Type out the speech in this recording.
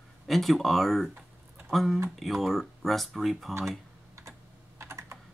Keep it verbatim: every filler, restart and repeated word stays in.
And you are on your Raspberry Pi.